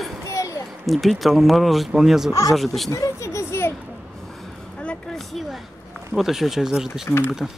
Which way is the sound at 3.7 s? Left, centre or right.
Centre.